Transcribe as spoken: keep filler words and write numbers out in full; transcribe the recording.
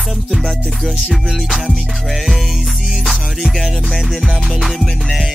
Something about the girl, she really drive me crazy. If shorty got a man, then I'm eliminated.